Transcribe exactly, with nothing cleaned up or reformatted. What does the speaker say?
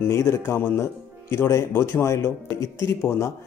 നെയ്തെടുക്കാമെന്ന് ഇതോടെ ബോധ്യമായല്ലോ. ഇത്തിരി പോന്ന.